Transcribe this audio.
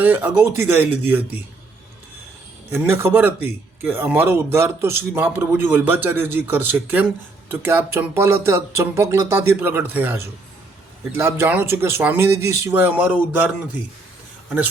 અગાઉથી ગાઈ લીધી હતી. એમને ખબર હતી કે અમારો ઉદ્ધાર તો શ્રી મહાપ્રભુજી વલ્લભાચાર્યજી કરશે. કેમ? તો કે આપ ચંપકલતાથી પ્રગટ થયા છો, એટલે આપ જાણો છો કે સ્વામીજી સિવાય અમારો ઉદ્ધાર નથી. અને